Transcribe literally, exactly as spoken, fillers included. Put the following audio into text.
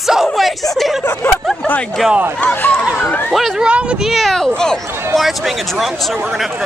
So wasted. Oh my god. What is wrong with you? Oh, Wyatt's being a drunk, so we're gonna have to go.